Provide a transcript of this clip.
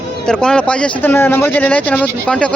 तर कोणाला पाहिजे असेल तर नंबर दिलेला आहे, त्या नंबर कॉन्टॅक्ट.